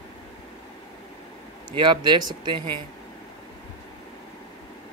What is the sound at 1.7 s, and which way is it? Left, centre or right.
Speech, centre.